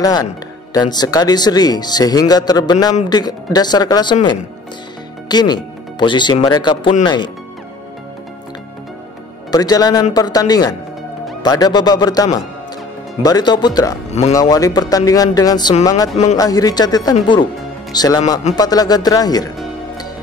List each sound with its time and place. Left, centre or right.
0.0 s speech: centre
9.5 s speech: centre